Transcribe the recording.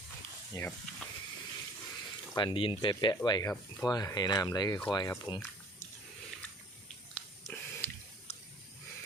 นี่ครับ ปั่นดินแปะๆไว้ครับเพราะให้น้ำไหลค่อยๆครับผม